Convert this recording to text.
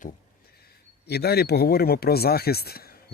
І далі поговоримо про захист.